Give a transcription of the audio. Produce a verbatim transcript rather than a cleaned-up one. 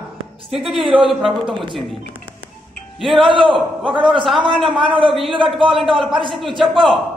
స్థితికి ఈరోజు ప్రభుత్వం వచ్చింది. ఈరోజు ఒకడొక సామాన్య మానవుడు ఒక ఇల్లు కట్టుకోవాలంటే వాళ్ళ పరిస్థితి చెప్పు.